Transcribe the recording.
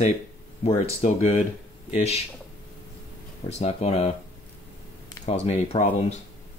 Tape where it's still good-ish, where it's not going to cause me any problems.